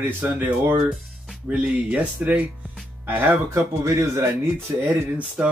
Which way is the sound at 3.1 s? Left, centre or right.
Right.